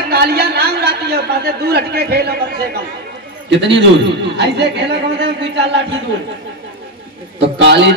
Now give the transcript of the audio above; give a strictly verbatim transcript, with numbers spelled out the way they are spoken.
कालिया नांग उड़ाती है, पासे दूर हटके खेलो कम से कम। कितनी दूर? ऐसे खेलो कम से कम दो चार लाठी दूर। तो काली।